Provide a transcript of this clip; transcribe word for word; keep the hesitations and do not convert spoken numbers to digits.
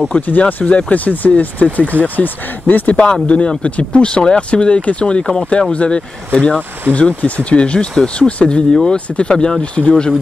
Au quotidien. Si vous avez apprécié cet exercice, n'hésitez pas à me donner un petit pouce en l'air. Si vous avez des questions et des commentaires, vous avez eh bien, une zone qui est située juste sous cette vidéo. C'était Fabien du studio, je vous